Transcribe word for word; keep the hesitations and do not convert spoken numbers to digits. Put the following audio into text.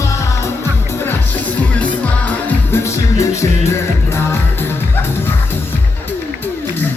Traci swój smak, gdy przy mnie ciebie brak.